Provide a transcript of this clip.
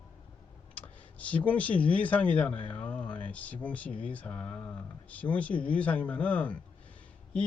시공시 유의사항이잖아요. 예, 시공시 유의사항. 시공시 유의사항이면은 이